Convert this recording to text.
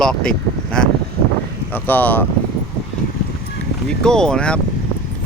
ลอกติดนะ แล้วก็ วีโก้นะครับ